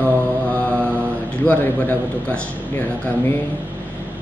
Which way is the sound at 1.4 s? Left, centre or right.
Left.